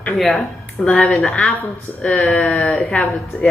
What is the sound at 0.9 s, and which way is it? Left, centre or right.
Speech, left.